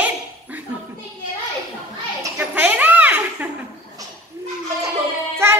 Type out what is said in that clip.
កថេណាចា។